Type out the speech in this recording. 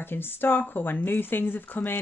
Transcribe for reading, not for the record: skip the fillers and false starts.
In stock or when new things have come in.